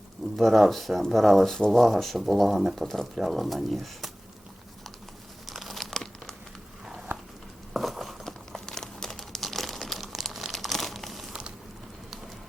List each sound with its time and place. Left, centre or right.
0.3 s speech: centre
1.5 s speech: centre
1.8 s speech: centre
5.5 s crumpling: centre
7.7 s a sound: centre
8.3 s crumpling: centre
11.3 s a sound: centre